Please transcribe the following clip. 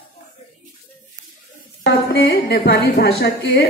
आपने नेपाली भाषा के।